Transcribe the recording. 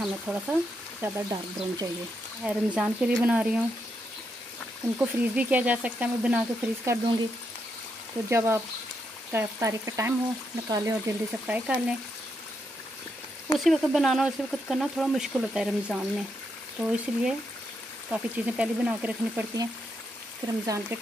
हमें थोड़ा सा ज़्यादा डार्क ब्राउन चाहिए। है रमज़ान के लिए बना रही हूँ, उनको फ्रीज़ भी किया जा सकता है, मैं बना के फ्रीज़ कर दूँगी। तो जब आप इफ्तारी का टाइम हो निकालें और जल्दी से फ्राई कर लें। उसी वक्त बनाना उसी वक्त करना थोड़ा मुश्किल होता है रमज़ान में, तो इसलिए काफ़ी चीज़ें पहले बना के रखनी पड़ती हैं कि रमज़ान के।